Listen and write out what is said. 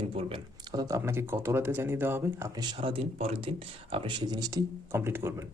পড়বেন। অর্থাৎ আপনাকে গত রাতে জানিয়ে দেওয়া হবে, আপনি সারাদিন পরের দিন আপনি সেই জিনিসটি কমপ্লিট করবেন।